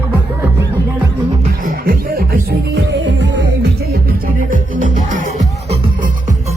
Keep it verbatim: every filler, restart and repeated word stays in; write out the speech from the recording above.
L അശ്വിനിയെ വിജയിപ്പിച്ചിടണം.